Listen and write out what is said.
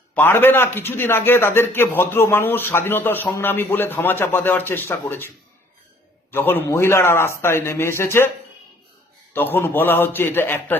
পারবে না। কিছুদিন আগে তাদেরকে ভদ্র মানুষ, স্বাধীনতা সংগ্রামী বলে ধামাচাপা দেওয়ার চেষ্টা করেছিল। যখন মহিলারা রাস্তায় নেমে এসেছে তখন বলা হচ্ছে এটা একটা।